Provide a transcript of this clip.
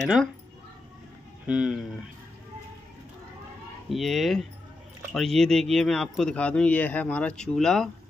है ना। ये और ये देखिए, मैं आपको दिखा दूं, ये है हमारा चूल्हा।